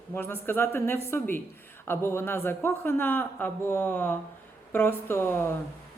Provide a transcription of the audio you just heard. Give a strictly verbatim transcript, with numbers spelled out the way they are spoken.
Можна сказати, не в собі. Або вона закохана, або просто.